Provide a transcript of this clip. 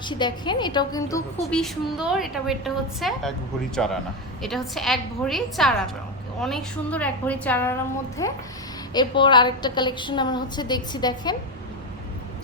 দেখেন, এটাও কিন্তু খুবই সুন্দর। এটা ওয়েটটা হচ্ছে 1 ভরি 4 আনা। এটা হচ্ছে 1 ভরি 4 আনা। অনেক সুন্দর 1 ভরি 4 আনার মধ্যে। এরপর আরেকটা কালেকশন আমরা হচ্ছে দেখছি, দেখেন।